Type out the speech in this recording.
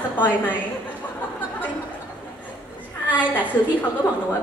Spoil ไหม ใช่แต่คือพี่เขาก็บอกหนูว่า